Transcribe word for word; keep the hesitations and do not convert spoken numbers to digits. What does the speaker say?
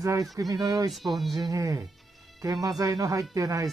剤含みの良いスポンジに研磨剤の入ってない。